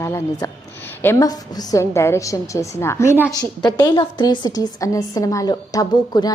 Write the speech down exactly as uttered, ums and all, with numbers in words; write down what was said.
నిజం. MF Hussain direction చేసిన Meenakshi the Tale of Three Cities అన్న సినిమాలో టబు, కునాల్.